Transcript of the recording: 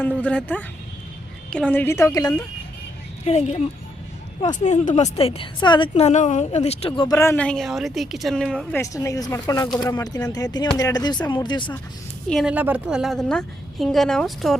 ಉದುರತ್ತ ಕೆಲವೊಂದು ಹಿಡಿತಾವೆ, ಕೆಲವೊಂದು ಹೇಳಂಗಿಲ್ಲ. ವಾಸನೆ ಅಂತೂ ಮಸ್ತ್ ಐತೆ. ಸೊ ಅದಕ್ಕೆ ನಾನು ಒಂದಿಷ್ಟು ಗೊಬ್ಬರನ ಹಿಂಗೆ ಯಾವ ರೀತಿ ಕಿಚನ್ ವೇಸ್ಟನ್ನು ಯೂಸ್ ಮಾಡ್ಕೊಂಡು ನಾನು ಗೊಬ್ಬರ ಮಾಡ್ತೀನಿ ಅಂತ ಹೇಳ್ತೀನಿ. ಒಂದು 2 ದಿವಸ 3 ದಿವಸ ಏನೆಲ್ಲ ಬರ್ತದಲ್ಲ, ಅದನ್ನು ಹಿಂಗೆ ನಾವು ಸ್ಟೋರ್.